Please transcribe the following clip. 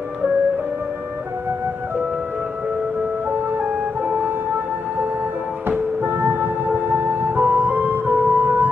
(no speech)